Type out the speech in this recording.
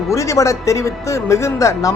உறுதிபட தெரிவித்து மிகுந்த.